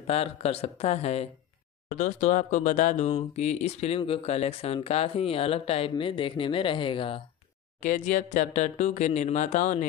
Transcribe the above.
पार कर सकता है। और दोस्तों आपको बता दूं कि इस फिल्म का कलेक्शन काफ़ी अलग टाइप में देखने में रहेगा। KGF chapter 2 के निर्माताओं ने।